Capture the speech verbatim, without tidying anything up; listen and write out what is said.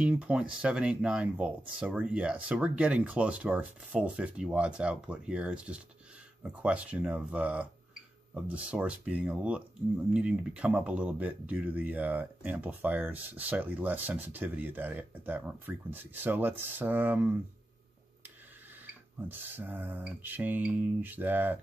point seven eight nine volts. So we're, yeah, so we're getting close to our full fifty watts output here. It's just a question of, uh, of the source being a little, needing to come up a little bit due to the uh, amplifier's slightly less sensitivity at that at that frequency. So let's um, let's uh, change that.